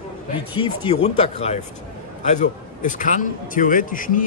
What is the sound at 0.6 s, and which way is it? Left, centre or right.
A man's voice, centre.